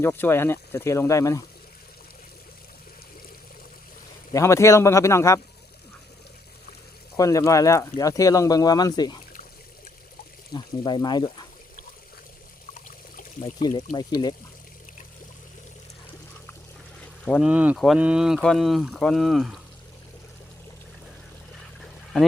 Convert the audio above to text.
ยกช่วยฮะเนี่ยจะเทลงได้ไหมเนี่ย เดี๋ยวเรามาเทลงเบิ่งครับพี่น้องครับ คนเรียบร้อยแล้ว เดี๋ยวเทลงเบิ่งว่ามันสิ มีใบไม้ด้วย ใบขี้เหล็กใบขี้เหล็ก คนคนคนคน